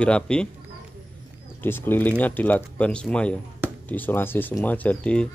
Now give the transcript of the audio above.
Rapi, di sekelilingnya dilakban semua ya, diisolasi semua, jadi